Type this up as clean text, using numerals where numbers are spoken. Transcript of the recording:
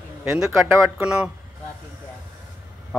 ఎందుకు కట్ట పట్టుకున్నావు?